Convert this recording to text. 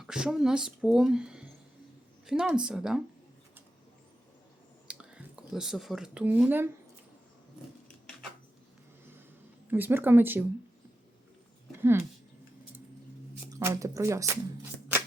Що в нас по фінансах, да? Колесо фортуни. Вісьмірка мечів. Але це прояснено.